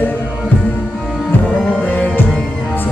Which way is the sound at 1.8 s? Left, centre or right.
Left.